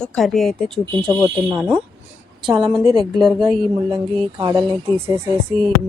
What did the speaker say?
Curry అయితే చూపించబోతున్నాను. చాలామంది రెగ్యులర్గా ఈ ముల్లంగి కాడల్ని తీసేసేసి.